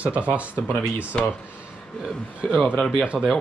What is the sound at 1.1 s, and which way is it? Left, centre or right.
Speech, left.